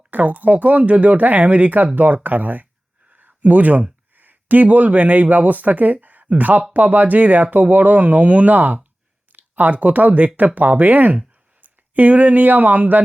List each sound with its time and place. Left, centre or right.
0.1 s speech: right
3.1 s a sound: right
4.1 s speech: right